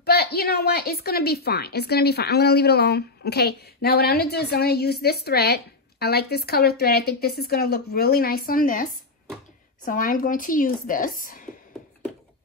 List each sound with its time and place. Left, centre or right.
0.0 s a woman's voice: left
9.8 s a woman's voice: left